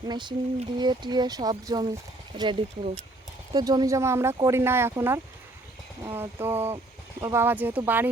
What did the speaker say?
Machine দিয়ে টিয়ে সব জমি রেডি পুরো। তো জমি জমা আমরা করি না এখন আর। তো ওর বাবা যেহেতু বাড়ি।